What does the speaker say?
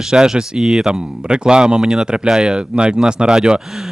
Ще щось, і там реклама мені натрапляє навіть у нас на радіо.